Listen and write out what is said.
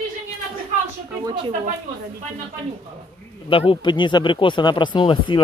Ты же мне набрехал, что ты просто Кого чего? Понюхала. До губ підніс абрикос, вона проснулась, сіла.